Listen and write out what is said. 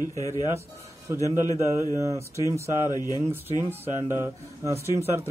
Areas. So generally the streams are young streams, and streams are